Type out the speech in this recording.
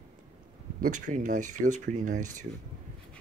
Looks pretty nice, feels pretty nice too.